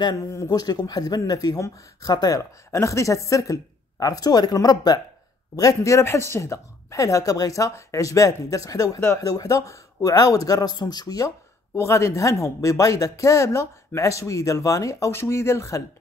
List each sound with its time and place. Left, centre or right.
0.5 s speech: left
5.6 s speech: left
11.7 s speech: left